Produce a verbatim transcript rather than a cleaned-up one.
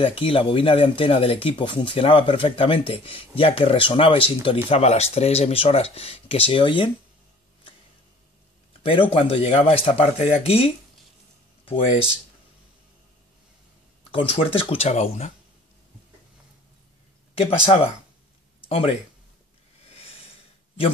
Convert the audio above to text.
De aquí la bobina de antena del equipo funcionaba perfectamente, ya que resonaba y sintonizaba las tres emisoras que se oyen, pero cuando llegaba a esta parte de aquí, pues con suerte escuchaba una. ¿Qué pasaba? Hombre, yo